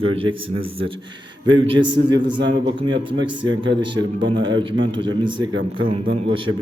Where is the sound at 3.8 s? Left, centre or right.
Centre.